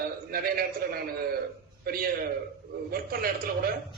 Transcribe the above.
நிறைய நேரத்துல நான் பெரிய ஒர்க் பண்ண இடத்துல கூட.